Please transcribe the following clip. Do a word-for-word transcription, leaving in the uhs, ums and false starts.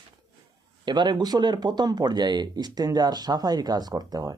এবারে গোসলের প্রথম পর্যায়ে ইস্তেঞ্জার সাফাইয়ের কাজ করতে হয়।